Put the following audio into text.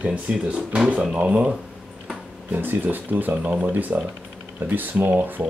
You can see the stools are normal. You can see the stools are normal. These are a bit small for